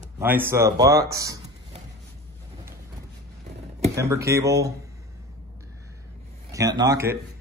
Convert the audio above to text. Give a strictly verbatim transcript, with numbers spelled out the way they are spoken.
Nice uh, box, timber cable, can't knock it.